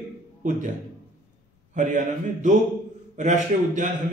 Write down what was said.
उद्यान। हरियाणा में दो राष्ट्रीय उद्यान हमें।